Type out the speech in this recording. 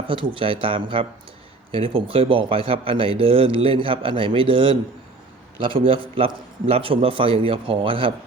ถ้าถูกใจตามครับ อย่างที่ผมเคยบอกไปครับ อันไหนเดินเล่นครับ อันไหนไม่เดิน รับชมรับฟังอย่างเดียวพอนะครับ